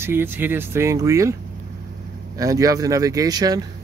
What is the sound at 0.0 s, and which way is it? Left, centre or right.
Speech, centre.